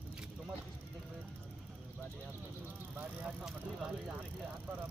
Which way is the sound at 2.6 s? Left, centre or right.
Right.